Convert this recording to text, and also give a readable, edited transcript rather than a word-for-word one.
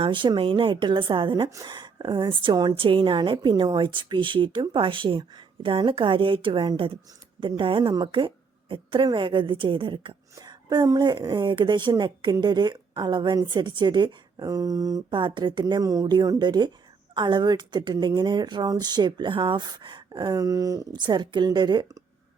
ആവശ്യം മെയിനായിട്ടുള്ള സാധനം സ്റ്റോൺ ചെയിനാണ്. പിന്നെ OHP ഷീറ്റും പശയും. ഇതാണ് കാര്യമായിട്ട് വേണ്ടത്. ഇതുണ്ടായാൽ നമുക്ക് എത്രയും വേഗം ഇത് ചെയ്തെടുക്കാം. അപ്പോൾ നമ്മൾ ഏകദേശം നെക്കിന്റെ ഒരു അളവനുസരിച്ചൊരു പാത്രത്തിന്റെ മൂടി കൊണ്ടൊരു അളവ് എടുത്തിട്ടുണ്ട്. ഇങ്ങനെ റൗണ്ട് ഷേപ്പിൽ ഹാഫ് സർക്കിളിന്റെ ഒരു.